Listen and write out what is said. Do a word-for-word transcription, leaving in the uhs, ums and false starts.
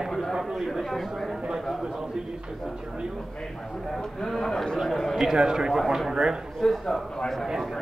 Detach to equip one from grave.